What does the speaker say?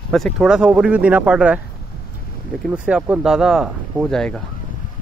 बस एक थोड़ा सा ओवरव्यू देना पड़ रहा है, लेकिन उससे आपको अंदाज़ा हो जाएगा।